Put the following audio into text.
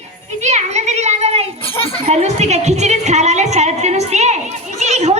किती आणलं तरी लाजा नाही. काय नुसती काय खिचडीच खायला आले शाळेत ते नुसते? खिचडी खाऊन.